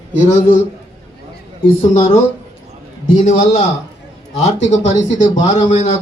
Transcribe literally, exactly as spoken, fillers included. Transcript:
ఈరోజు ఇస్తున్నారు. దీనివల్ల ఆర్థిక పరిస్థితి భారమైన.